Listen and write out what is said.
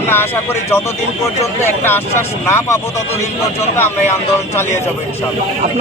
আমরা আশা করি যতদিন পর্যন্ত একটা আশ্বাস না পাবো ততদিন পর্যন্ত আমরা এই আন্দোলন চালিয়ে যাবো ইনশাআল্লাহ।